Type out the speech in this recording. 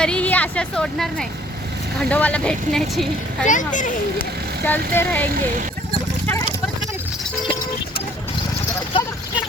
तरी ही आशा सोडणार नाही खंडोबाला भेटण्याची. चलते रहेंगे.